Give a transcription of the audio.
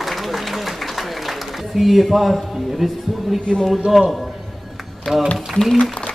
Партії Республіки Молдова та всі.